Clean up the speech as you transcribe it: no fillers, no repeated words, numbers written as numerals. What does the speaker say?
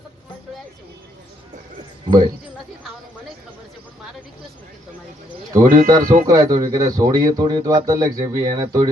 તમારી જોડે આવી છું. બસ. બીજું નથી થવાનું, મને ખબર છે, પણ મારે રિક્વેસ્ટ મૂકી તમારી જોડે. તોડ્યું તાર છોકરાએ તોડ્યું, કદાચ છોડીએ તોડ્યું તો વાત અલગ છે, ભાઈ એને તોડ્યું.